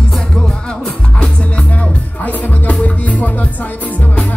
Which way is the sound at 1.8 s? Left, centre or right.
Left.